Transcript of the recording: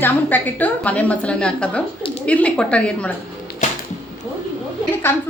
Jamun packet ಮನೆ ಮಸಾಲೆನೇ ಹಾಕೋದು. ಇರಲಿ, ಕೊಟ್ಟರೆ ಏನು ಮಾಡೋದು? ಕಾರ್ನ್ಫ್ಲೋರ್.